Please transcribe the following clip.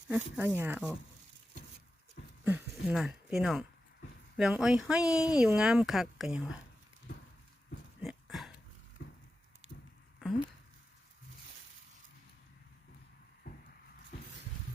เอาหญ้าออก นั่นพี่น้อง เหลืองอ้อยห้อยอยู่งามคักก็ยังวะ เนี่ย